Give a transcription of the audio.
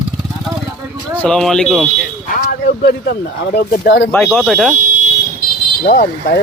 আসসালামু আলাইকুম। দিতাম না, আমরা। ভাই, কত এটা? লন।